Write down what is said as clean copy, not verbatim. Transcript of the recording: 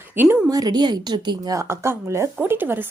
இன்னுமா ரெடி ஆயிட்டு இருக்கீங்க, அக்கா உங்களை கூட்டிட்டு வர.